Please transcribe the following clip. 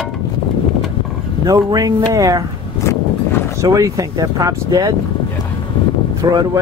No ring there. So what do you think? That prop's dead? Yeah. Throw it away.